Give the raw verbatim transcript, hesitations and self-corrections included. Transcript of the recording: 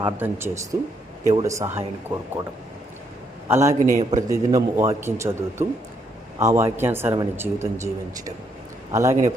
ప్రార్థన చేస్తూ దేవుడి సహాయాన్ని కోరుకోవడం, అలాగనే ప్రతిదినం వాక్యం చదువుతూ ఆ వాక్యానుసారమైన జీవితం జీవించడం, అలాగనే.